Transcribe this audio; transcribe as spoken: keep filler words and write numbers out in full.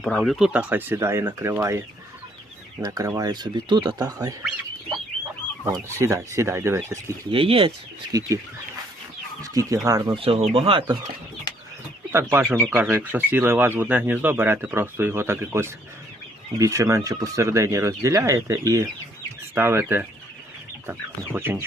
Правлю тут, а хай сідає, накриває. Накриває собі тут, а та хай. Вон, сідай, сідай, дивися, скільки яєць, скільки, скільки гарно всього багато. Ну, так бажано, кажу, якщо сіли у вас в одне гніздо, берете просто його так якось більше-менше посередині розділяєте і ставите. Так, не хочу нічого.